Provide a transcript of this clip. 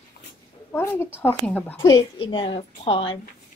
What are you talking about? Put it in a pond.